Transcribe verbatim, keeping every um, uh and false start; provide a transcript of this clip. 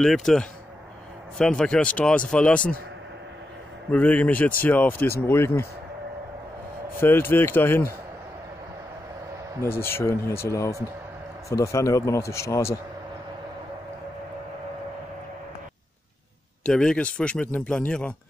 Belebte Fernverkehrsstraße verlassen. Bewege mich jetzt hier auf diesem ruhigen Feldweg dahin. Und das ist schön hier zu laufen. Von der Ferne hört man noch die Straße. Der Weg ist frisch mit einem Planierer.